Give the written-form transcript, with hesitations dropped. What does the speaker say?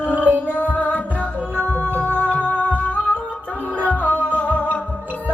ไม่นานหรอกน้องจงรอ